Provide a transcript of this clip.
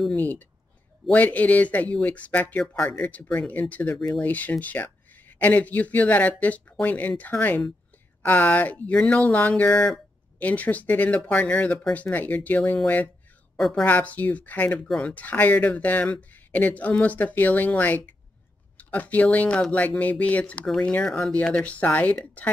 Need, what it is that you expect your partner to bring into the relationship. And if you feel that at this point in time, you're no longer interested in the partner, the person that you're dealing with, or perhaps you've kind of grown tired of them, and it's almost a feeling of like maybe it's greener on the other side.